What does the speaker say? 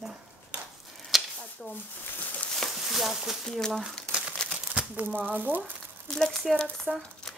Потом я купила бумагу для ксерокса.